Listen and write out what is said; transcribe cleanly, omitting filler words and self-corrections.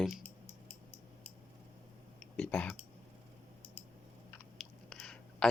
ปิดไปครับ